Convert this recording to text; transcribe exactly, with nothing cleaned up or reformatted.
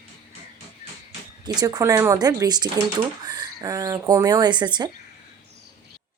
কিছুক্ষণের মধ্যে বৃষ্টি কিন্তু কমেও এসেছে।